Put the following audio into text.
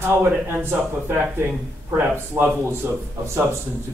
How it ends up affecting perhaps levels of substance.